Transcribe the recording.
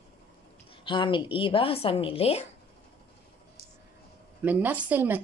هعمل إيه بقى؟ هسمي الله من نفس المكان.